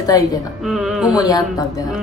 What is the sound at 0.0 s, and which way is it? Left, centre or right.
Speech, centre.